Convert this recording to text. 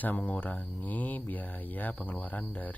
Bisa mengurangi biaya pengeluaran dari.